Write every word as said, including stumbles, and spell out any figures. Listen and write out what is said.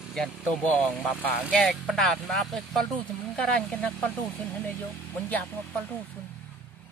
Jangan tobong bapak gek pendat maaf kepala dusun mengkaran kena kepala dusun hene yo menjap kepala dusun.